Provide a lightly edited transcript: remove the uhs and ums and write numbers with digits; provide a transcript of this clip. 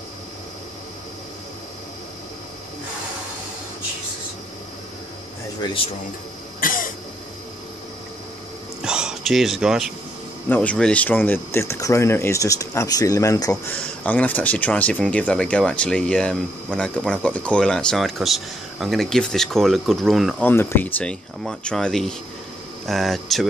Jesus, that is really strong. Oh, Jesus, guys, that was really strong. The Corona is just absolutely mental. I'm gonna have to actually try and see if I can give that a go actually, when I've got the coil outside, because I'm gonna give this coil a good run on the PT. I might try the 2.